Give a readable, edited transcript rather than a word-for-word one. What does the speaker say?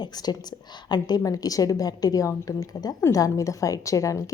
Extents అంటే మనకి చెడు బ్యాక్టీరియా ఉంటుంది కదా, దాని మీద ఫైట్ చేయడానికి.